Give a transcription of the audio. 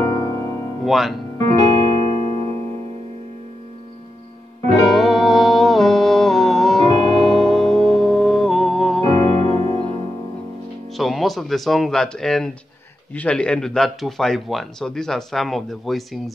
1. So most of the songs that end usually end with that 2 5 1. So these are some of the voicings.